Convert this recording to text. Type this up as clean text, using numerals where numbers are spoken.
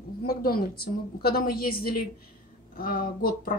В Макдональдсе, когда мы ездили, год.